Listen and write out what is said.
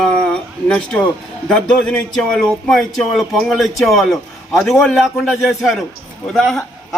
Next దద్దోజనం ఇచ్చేవాళ్ళు, ఉప్మా ఇచ్చేవాళ్ళు, పొంగల్ ఇచ్చేవాళ్ళు, అది కూడా లేకుండా చేశారు.